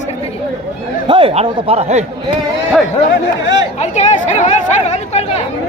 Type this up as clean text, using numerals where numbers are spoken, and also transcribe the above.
ಹೇ, ಆಡೋತ ಪಾರ. ಹೇ ಹೇ. ಅದಕ್ಕೆ ಸರಿ.